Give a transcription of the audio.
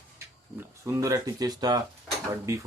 সুন্দর একটি চেষ্টা, বাট।